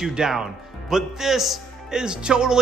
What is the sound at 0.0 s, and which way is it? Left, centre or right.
Speech, centre.